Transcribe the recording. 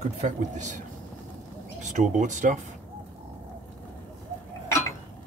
Good fat with this store-bought stuff.